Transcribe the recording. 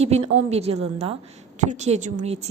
2011 yılında Türkiye Cumhuriyeti.